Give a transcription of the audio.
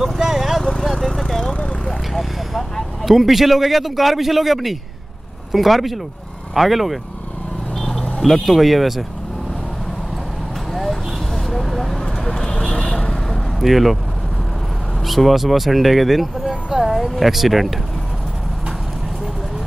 रुक जा यार, रुक जा, देर से कह रहा हूँ मैं, रुक जा। तुम पीछे लोगे क्या? तुम कार पीछे लोगे अपनी? तुम कार पीछे लोगे, आगे लोगे? लग तो गई है वैसे। ये लो, सुबह सुबह संडे के दिन एक्सीडेंट।